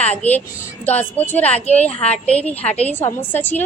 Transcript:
আগে 10 বছর আগে ওই হার্টেরই সমস্যা ছিল।